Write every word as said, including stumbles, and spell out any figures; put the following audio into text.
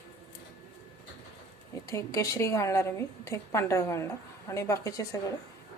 इथे एक केशरी घालणार आहे मी, इथे एक पांढरा घालणार आणि बाकीचे सगळे.